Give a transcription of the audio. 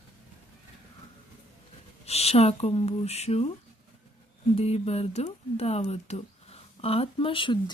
ಶಾಕೊಂಬು ಶು, ದ ಬರ್ದು ದಾವತ್ತು. ಆತ್ಮಶುದ್ಧಿ.